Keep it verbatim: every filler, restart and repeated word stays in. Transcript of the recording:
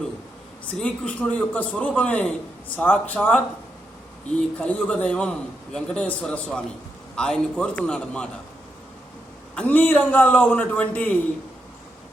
శ్రీకృష్ణుడి యొక్క స్వరూపమే సాక్షాత్ ఈ కలియుగ దైవం వెంకటేశ్వర స్వామి. ఆయన్ని కోరుతున్నాడనమాట. అన్ని రంగాల్లో ఉన్నటువంటి.